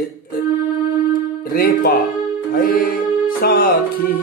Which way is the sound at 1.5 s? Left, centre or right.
Left.